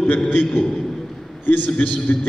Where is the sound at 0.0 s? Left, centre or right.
Left.